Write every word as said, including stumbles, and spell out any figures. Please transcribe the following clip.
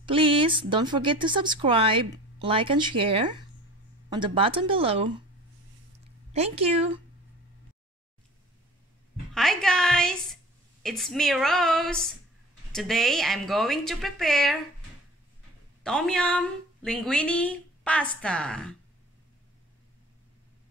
Please don't forget to subscribe, like, and share on the button below. Thank you. Hi guys! It's me, Rose. Today I'm going to prepare Tom Yum Linguine Pasta.